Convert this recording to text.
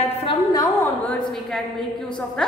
From now onwards we can make use of the